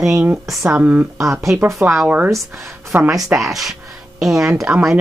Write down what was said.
Some paper flowers from my stash. And I